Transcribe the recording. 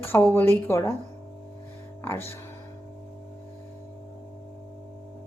খাবো বলেই করা। আর।